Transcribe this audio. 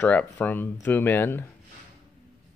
Strap from Vumen.